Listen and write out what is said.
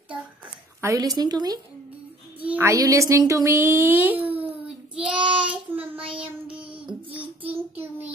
Are you listening to me? Are you listening to me? Yes, Mama, I am listening to me.